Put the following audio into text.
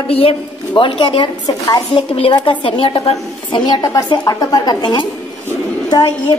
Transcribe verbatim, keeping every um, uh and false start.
अब ये bolt carrier से fire selective liver का सेमी ऑटो पर सेमी ऑटो पर से ऑटो पर करते हैं तो ये।